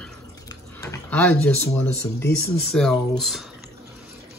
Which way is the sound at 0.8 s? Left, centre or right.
Centre.